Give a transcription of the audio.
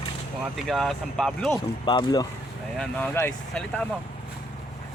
Mga tiga San Pablo. San Pablo. Ayan mga guys, salita mo.